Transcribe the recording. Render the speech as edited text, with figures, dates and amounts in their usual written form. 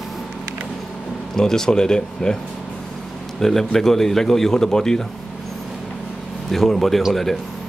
No, just hold like that. Yeah. Let go, let go. You hold the body. You hold the body, hold like that.